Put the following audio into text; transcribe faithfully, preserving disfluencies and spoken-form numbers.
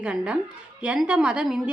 கண்டம். எந்த மதம் இந்திய?